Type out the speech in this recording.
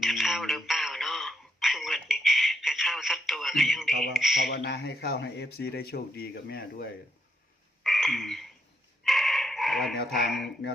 จะเข้าหรือเปล่าเนาะงวดนี้จะเข้าสักตัวก็ยังดี ภาวนาให้เข้าให้ FC ได้โชคดีกับแม่ด้วย เพราะว่าแนวทางแนว